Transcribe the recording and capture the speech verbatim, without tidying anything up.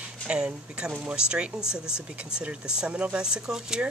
and becoming more straightened, so this would be considered the seminal vesicle here.